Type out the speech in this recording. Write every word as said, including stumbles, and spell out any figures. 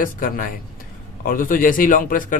करना है। और दोस्तों जैसे ही लॉन्ग प्रेस कर।